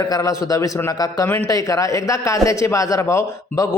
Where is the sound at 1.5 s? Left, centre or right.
Left.